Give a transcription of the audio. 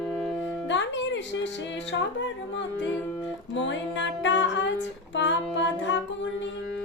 গানের শেষে সবার মতে ময়নাটা আজ পাপা ধাকনি।